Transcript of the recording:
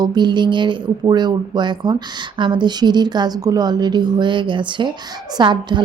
বিল্ডিংয়ের উপরে উঠবো এখন। আমাদের সিঁড়ির কাজগুলো অলরেডি হয়ে গেছে, ছাদ।